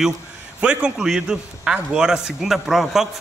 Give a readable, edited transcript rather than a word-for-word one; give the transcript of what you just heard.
Foi concluído agora a segunda prova. Qual que